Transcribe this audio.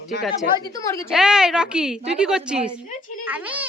ঠিক আছে। এই রকি, তুই কি করছিস? আমি।